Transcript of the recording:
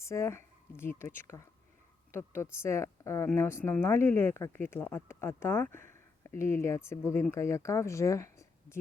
Це діточка. Тобто це не основна лілія, яка квітла, а та лілія, цибулинка, яка вже.